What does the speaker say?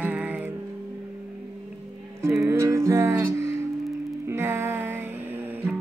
Through the night.